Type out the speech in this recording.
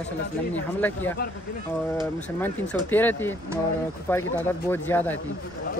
सल्लल्लाहु अलैहि वसल्लम ने हमला किया और मुसलमान 313 थी और कुफ़ार की तादाद बहुत ज़्यादा थी। तो।